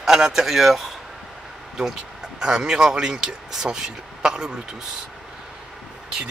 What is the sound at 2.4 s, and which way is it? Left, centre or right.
Speech, centre.